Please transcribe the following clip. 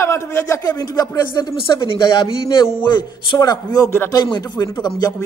Abantu beyajjako ebintu bya Pulezidenti Museveni nga yabiina ewuwe, sobola kubyogera. Time entufu entutuka mujja.